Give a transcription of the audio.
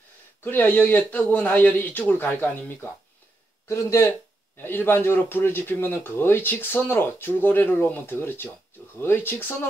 그래야 여기에 뜨거운 하열이 이쪽으로 갈 거 아닙니까? 그런데 일반적으로 불을 지피면 거의 직선으로, 줄고래를 놓으면 더 그렇죠. 거의 직선으로.